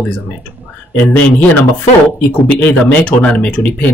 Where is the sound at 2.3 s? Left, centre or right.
Left.